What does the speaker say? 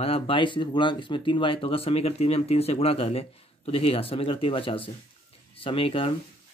हमारा y सिर्फ गुणा इसमें 3y, तो अगर समीकरण 3 में हम 3 से गुणा कर लें तो देखिएगा समीकरण 3 बाय 4 से, समीकरण।